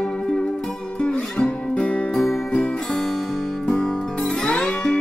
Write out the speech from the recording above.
(no speech)